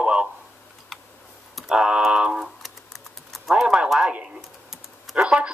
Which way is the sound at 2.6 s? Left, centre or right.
Centre.